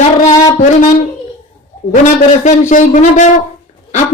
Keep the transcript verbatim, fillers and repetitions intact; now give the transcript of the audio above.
যারা পরিমাণ গুনাহ করেছেন সেই গুনাহটাও।